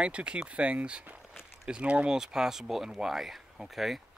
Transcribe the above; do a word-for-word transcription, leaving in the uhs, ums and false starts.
To keep things as normal as possible and why, okay?